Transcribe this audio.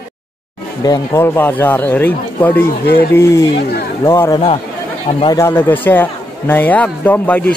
बेंटल बाजार ओरैबायदि हेभिल' आरोना। ओमफ्राय दा लोगोसे नै एकदम बायदि।